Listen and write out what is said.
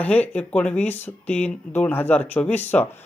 आहे 19/3/2024.